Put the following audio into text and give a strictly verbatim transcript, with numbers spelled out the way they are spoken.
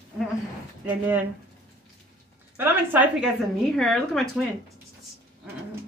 And then, but I'm excited for you guys to meet her. Look at my twin.